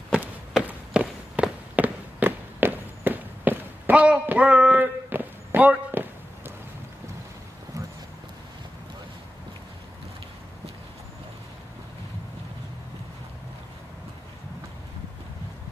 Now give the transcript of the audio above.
Forward, march.